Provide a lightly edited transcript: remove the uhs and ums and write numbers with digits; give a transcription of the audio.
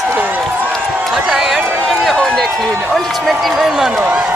Hat er ja gehauen, der Kleine. Und es schmeckt ihm immer noch.